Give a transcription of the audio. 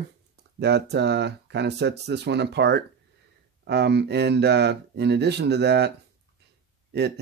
That kind of sets this one apart. In addition to that, it